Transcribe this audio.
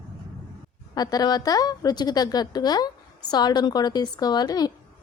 ఆ తర్వాత రుచికి తగ్గట్టుగా సాల్ట్ను కూడా తీసుకోవాలి.